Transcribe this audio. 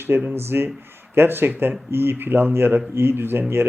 Süreçlerinizi gerçekten iyi planlayarak, iyi düzenleyerek.